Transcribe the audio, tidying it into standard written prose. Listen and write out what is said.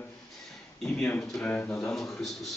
Imię, które nadano Chrystusowi.